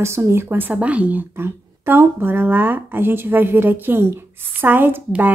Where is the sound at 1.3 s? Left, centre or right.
Right.